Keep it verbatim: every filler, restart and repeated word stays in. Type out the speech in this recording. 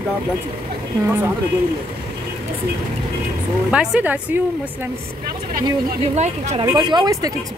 Down plenty. Because I no dey go anywhere. You see. So But I see that you Muslims, you you like each other because you always take it to.